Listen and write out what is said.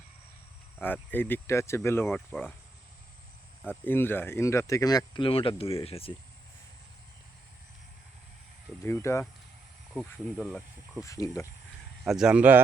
আর এই দিকটা হচ্ছে বেলোমাঠ পাড়া। আর ইন্দ্রা থেকে আমি 1 কিলোমিটার দূরে এসেছি। তো ভিউটা খুব সুন্দর লাগছে, খুব সুন্দর। আর যানরা।